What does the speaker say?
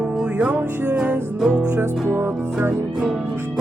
Się znów przez płot, zanim kurz.